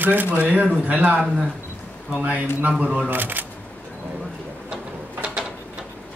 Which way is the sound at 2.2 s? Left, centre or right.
Right.